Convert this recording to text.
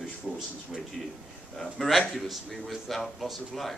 Forces went in, miraculously without loss of life.